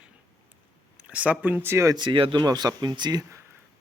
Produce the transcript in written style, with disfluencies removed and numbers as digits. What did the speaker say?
Сапунці оці, я думав, сапунці.